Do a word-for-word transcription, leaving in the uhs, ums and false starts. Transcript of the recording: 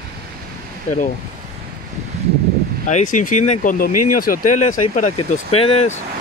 Pero ahí sin fin de condominios y hoteles, ahí para que te hospedes.